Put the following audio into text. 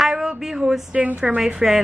I will be hosting for my friend.